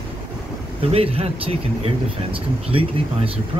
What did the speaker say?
The raid had taken air defense completely by surprise.